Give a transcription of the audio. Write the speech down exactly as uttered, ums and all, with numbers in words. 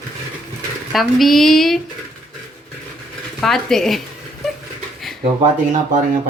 தம்பி பார்த்து. இப்போ பார்த்தீங்கன்னா பாருங்கள்.